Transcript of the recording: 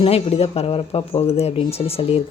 இப்படி தான் பரபரப்பாக போகுது அப்படின்னு சொல்லியிருக்காங்க.